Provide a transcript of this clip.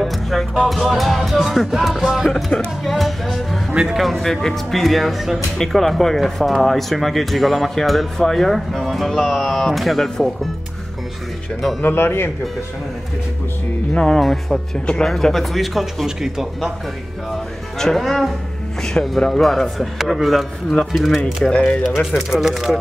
Mid Country Experience. Nicola qua che fa i suoi magheggi con la macchina del fire. No, ma non la macchina del fuoco. Come si dice? No, non la riempio, che sennò in effetti poi si. No, no, infatti. Ci metto un pezzo di scotch con scritto da caricare. Cioè, che bravo, guarda, sei proprio da filmmaker. Questo è proprio.